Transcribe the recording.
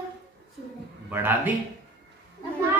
बढ़ा दी।